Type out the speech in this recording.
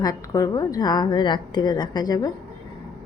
ভাত করব, যা হবে রাত্রিরে দেখা যাবে।